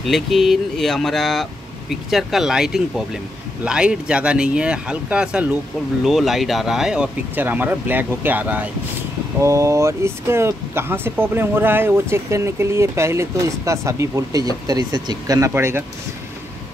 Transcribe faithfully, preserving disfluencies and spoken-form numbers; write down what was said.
लेकिन ये हमारा पिक्चर का lighting problem, light ज़्यादा नहीं है, हल्का सा लो लो लाइट आ रहा है और पिक्चर हमारा ब्लैक होके आ रहा है। और इसका कहाँ से प्रॉब्लम हो रहा है वो चेक करने के लिए पहले तो इसका सभी वोल्टेज एक तरह से चेक करना पड़ेगा।